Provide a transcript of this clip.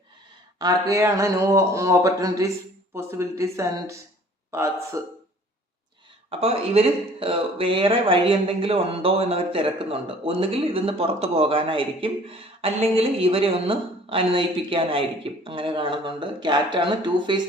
ആർക്കെയാണ് new opportunities, possibilities and paths. അപ്പോൾ ഇവർ വേറെ വഴി എന്തെങ്കിലും ഉണ്ടോ എന്നവർ തിരക്കുന്നുണ്ട്. ഒന്നുകിൽ ഇതിന്ന് പുറത്ത് പോകാനായിരിക്കും, അല്ലെങ്കിൽ ഇവരെ ഒന്ന് അനുനയിപ്പിക്കാനായിരിക്കും. അങ്ങനെ കാണുന്നുണ്ട്. ക്യാറ്റാണ് ടു ഫേസ്.